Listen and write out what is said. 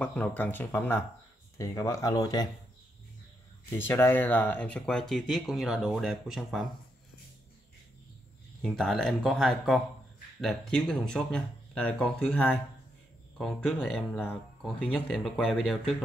Bác nào cần sản phẩm nào thì các bác alo cho em. Thì sau đây là em sẽ quay chi tiết cũng như là độ đẹp của sản phẩm. Hiện tại là em có hai con đẹp thiếu cái thùng xốp nha. Đây là con thứ hai, con trước thì em là con thứ nhất thì em đã quay video trước.